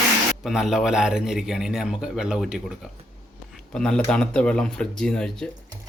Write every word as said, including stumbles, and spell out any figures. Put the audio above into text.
ഇപ്പം നല്ലപോലെ അരഞ്ഞിരിക്കുകയാണ്. ഇനി നമുക്ക് വെള്ളം ഊറ്റി കൊടുക്കാം. അപ്പം നല്ല തണുത്ത വെള്ളം ഫ്രിഡ്ജിൽ നിന്ന് ഒഴിച്ച്.